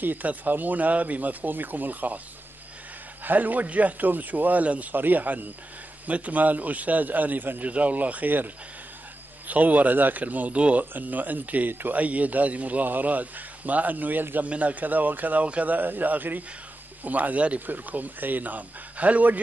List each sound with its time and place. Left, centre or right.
0.0 s a man's voice: right
3.3 s a man's voice: right
9.5 s a man's voice: right